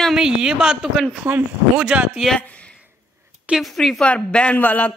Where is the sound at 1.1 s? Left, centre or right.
Right.